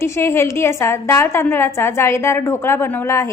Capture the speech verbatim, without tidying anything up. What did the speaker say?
अतिशय हेल्दी असा डाळ तांदळाचा जाळीदार ढोकळा बनवला आहे.